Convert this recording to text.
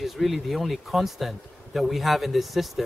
Is really the only constant that we have in this system.